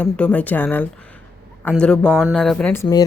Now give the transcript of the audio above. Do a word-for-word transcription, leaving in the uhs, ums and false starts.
To my channel. అందరూ బాగున్నారా friends? మీరు?